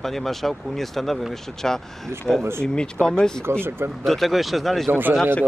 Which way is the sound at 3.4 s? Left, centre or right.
Right.